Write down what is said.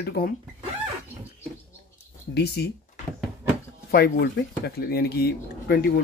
को हम DC 5 volt पे रख लेते हैं, यानी कि 20 वोल्ट।